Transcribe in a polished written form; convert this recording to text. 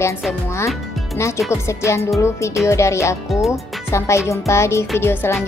Semua. Nah, cukup sekian dulu video dari aku. Sampai jumpa di video selanjutnya.